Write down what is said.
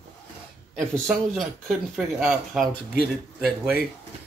And for some reason, I couldn't figure out how to get it that way.